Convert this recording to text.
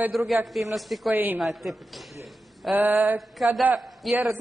Druge aktivnosti koje imate. Jer